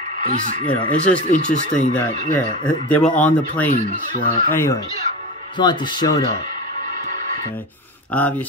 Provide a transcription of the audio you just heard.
It's, you know, it's just interesting that, yeah, they were on the plane. So anyway, just wanted to show that. Okay, obviously.